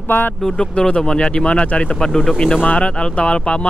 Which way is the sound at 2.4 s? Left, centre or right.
Left.